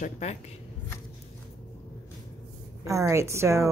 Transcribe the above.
Check back. All right, so